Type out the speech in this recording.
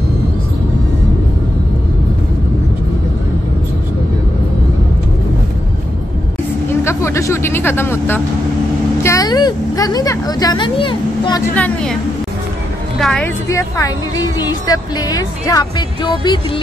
इनका photo shoot ही नहीं खत्म होता। चल घर नहीं जाना नहीं है, पहुंचना नहीं है। Guys, we have finally reached the place जहाँ पे जो भी दिल्ली।